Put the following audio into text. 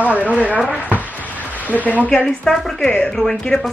Lavadero de garras. Me tengo que alistar porque Rubén quiere pasar.